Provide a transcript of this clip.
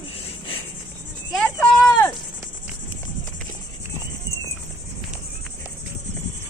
Careful.